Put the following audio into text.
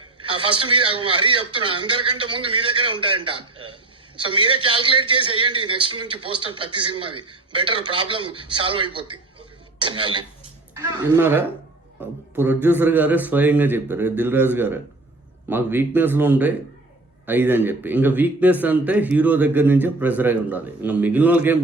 First మీరు, హరి చెప్తున్నా, అందరికంటే ముందు మీ దగ్గరే ఉంటాయంట. సో మీరే క్యాల్కులేట్ చేసి వేయండి నెక్స్ట్ నుంచి పోస్టర్ ప్రతి సినిమాది. Better, problem solve అయిపోద్ది. విన్నారా? ప్రొడ్యూసర్ గారే స్వయంగా చెప్పారు, దిల్ రాజు గారు, మాకు వీక్నెస్లు ఉంటాయి 5 అని చెప్పి. ఇంకా వీక్నెస్ అంటే హీరో దగ్గర నుంచే ప్రెషర్ అయి ఉండాలి. ఇంకా మిగిలిన వాళ్ళకి ఏం.